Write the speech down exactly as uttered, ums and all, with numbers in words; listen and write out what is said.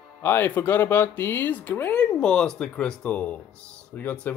I forgot about these Grandmaster crystals. We got seven.